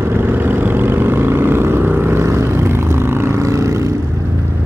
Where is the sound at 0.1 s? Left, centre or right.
Right.